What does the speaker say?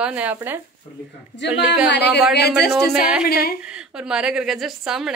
है अपने जो हमारे वार्ड नंबर 9 में है और हमारे घर का जस्ट सामने।